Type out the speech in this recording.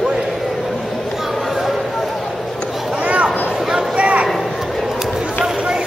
Come out! Come out back! Do something crazy.